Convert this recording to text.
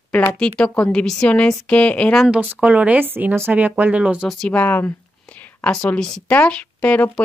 Platito con divisiones que eran dos colores y no sabía cuál de los dos iba a solicitar, pero